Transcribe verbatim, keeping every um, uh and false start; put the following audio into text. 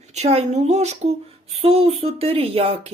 Чайну ложку соусу теріякі.